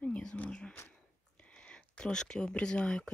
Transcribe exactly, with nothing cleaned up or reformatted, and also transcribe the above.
Ні, зможу. Трошки обрізаю.